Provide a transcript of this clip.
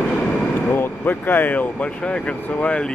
Вот, БКЛ, Большая кольцевая линия.